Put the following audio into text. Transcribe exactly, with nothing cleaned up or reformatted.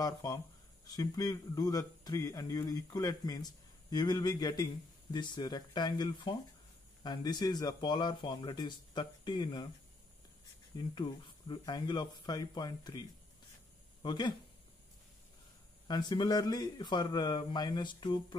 Form, simply do the three and you will equate, means you will be getting this rectangle form, and this is a polar form, that is thirteen into angle of five point three. Okay, and similarly for uh, minus two.